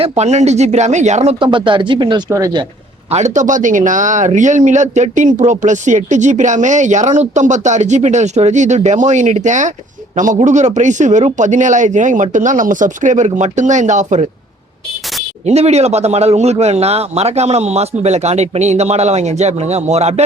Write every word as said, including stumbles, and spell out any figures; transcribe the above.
பன்னெண்டு GB RAM, இரநூத்தம்பத்தாறு GB internal storage. அடுத்து பார்த்தீங்கன்னா ரியல்மியில் thirteen bro plus, எட்டு GB RAM, இரநூத்தம்பத்தாறு GB internal storage. இது டெமோ யூனிட் தான். நம்ம கொடுக்குற ப்ரைஸ் வெறும் பதினேழாயிரத்தி ரூபாய்க்கு மட்டும்தான். நம்ம சப்ஸ்கிரைபருக்கு மட்டும்தான் இந்த ஆஃபர். இந்த வீடியோவில் பார்த்த மாடல் உங்களுக்கு வேணும்னா மறக்காம நம்ம மாஸ் மொபைலை கான்டாக்ட் பண்ணி இந்த மாடலை வாங்கி என்ஜாய் பண்ணுங்க. மோர் அப்டேட்.